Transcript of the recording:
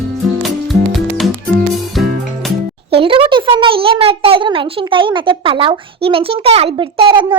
ಎಲ್ರಿಗೂ ಟಿಫನ್ನ ಇಲ್ಲೇ ಮಾಡ್ತಾ ಇದ್ರು. ಮೆಣಸಿನ್ಕಾಯಿ ಮತ್ತೆ ಪಲಾವ್. ಈ ಮೆಣಸಿನ್ಕಾಯಿ ಅಲ್ಲಿ ಬಿಡ್ತಾ ಇರೋದು.